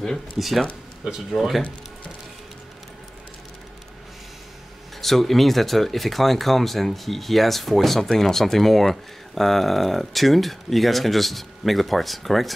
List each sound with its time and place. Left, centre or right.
0.4 s speech: centre
5.0 s speech: centre